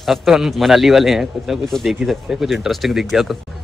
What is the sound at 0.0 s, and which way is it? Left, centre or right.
A man's voice, centre.